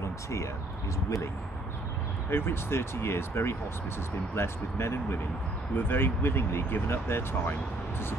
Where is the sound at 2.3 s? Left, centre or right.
Left.